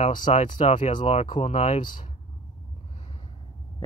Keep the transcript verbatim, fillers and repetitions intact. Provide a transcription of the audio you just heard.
Outside stuff. He has a lot of cool knives.